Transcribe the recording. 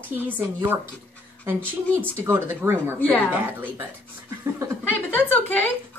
Maltese and Yorkie. And she needs to go to the groomer pretty badly, but... Hey, but that's okay.